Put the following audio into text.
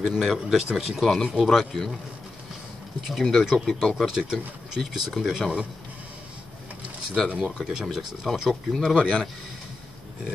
Birbirine birleştirmek için kullandım. Albright düğümü. İki düğümde de çok büyük balıklar çektim. Hiçbir sıkıntı yaşamadım. Sizler de muhakkak yaşamayacaksınız. Ama çok düğümler var. Yani.